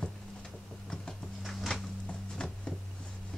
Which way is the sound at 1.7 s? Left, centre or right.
Centre.